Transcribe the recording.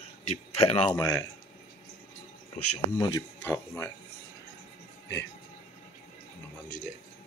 立派やな、お前。ロシア、ほんま立派、お前。ね。こんな感じで。